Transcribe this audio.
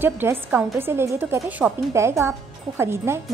जब dress counter से ले लिए तो कहते हैं शॉपिंग बैग आपको ख़रीदना है।